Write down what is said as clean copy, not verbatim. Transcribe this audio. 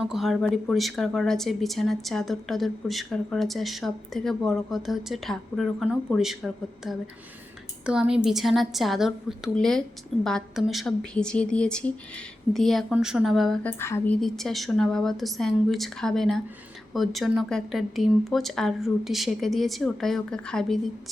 ঘর বাড়ি পরিষ্কার করা আছে, বিছানার চাদর টাদর পরিষ্কার করা আছে, আর সব থেকে বড় কথা হচ্ছে ঠাকুরের ওখানেও পরিষ্কার করতে হবে। তো আমি বিছানার চাদর তুলে বাথরুমে সব ভিজিয়ে দিয়েছি, দিয়ে এখন সোনা বাবাকে খাইয়ে দিচ্ছি। আর সোনা বাবা তো স্যান্ডউইচ খাবে না, ওর জন্য ওকে একটা ডিম পোচ আর রুটি সেঁকে দিয়েছি, ওটাই ওকে খাইয়ে দিচ্ছি।